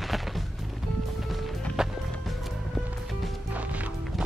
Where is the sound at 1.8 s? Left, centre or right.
Centre.